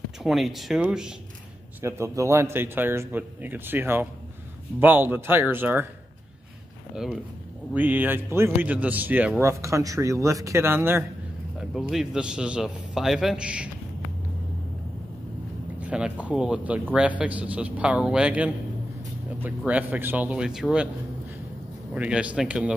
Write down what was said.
22s. It's got the Delinte tires, but you can see how bald the tires are. I believe we did this, yeah, Rough Country lift kit on there. I believe this is a 5-inch. Kind of cool with the graphics. It says Power Wagon. Got the graphics all the way through it. What are you guys thinking?